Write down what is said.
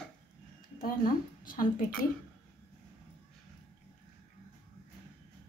आता ना छानपैकी.